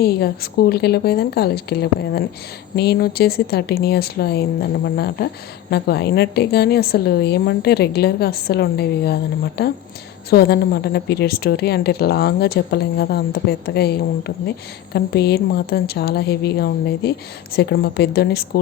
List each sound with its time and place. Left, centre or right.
0.0 s a woman's voice: left